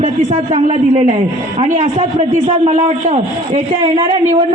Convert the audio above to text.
प्रतिसाद चांगला दिलेला आहे आणि असाच प्रतिसाद मला वाटतं येत्या येणाऱ्या निवडणूक.